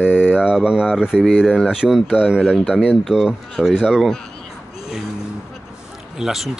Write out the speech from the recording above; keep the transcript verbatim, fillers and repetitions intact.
Eh, ¿Van a recibir en la Xunta, en el Ayuntamiento? ¿Sabéis algo? En, en la Xunta.